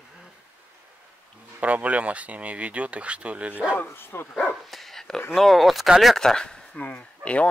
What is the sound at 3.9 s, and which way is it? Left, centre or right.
Speech, left.